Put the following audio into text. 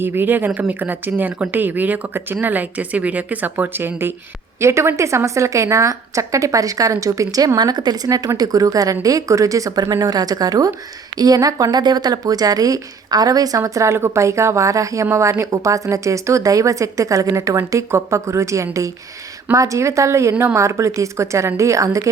ఈ వీడియో కనుక మీకు నచ్చింది అనుకుంటే ఈ వీడియోకి ఒక చిన్న లైక్ చేసి వీడియోకి సపోర్ట్ చేయండి. ఎటువంటి సమస్యలకైనా చక్కటి పరిష్కారం చూపించే మనకు తెలిసినటువంటి గురువుగారండి గురూజీ సుబ్రహ్మణ్యం రాజు గారు. ఈయన కొండదేవతల పూజారి. 60 సంవత్సరాలకు పైగా వారాహి అమ్మవారిని ఉపాసన చేస్తూ దైవశక్తి కలిగినటువంటి గొప్ప గురూజీ అండి. మా జీవితాల్లో ఎన్నో మార్పులు తీసుకొచ్చారండి. అందుకే.